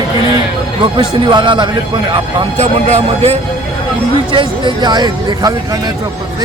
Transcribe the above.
कोणी प्रोफेशनली वागायला लागले, पण आमच्या मंडळामध्ये पूर्वीचेच ते जे आहेत देखावे करण्याचं प्रत्येक.